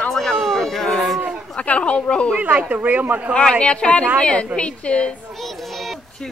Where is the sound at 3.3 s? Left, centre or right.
Left.